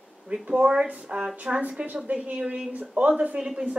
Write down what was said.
Reports, transcripts of the hearings, all the Philippine